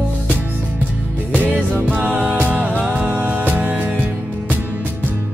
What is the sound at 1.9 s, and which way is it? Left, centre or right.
Music, right.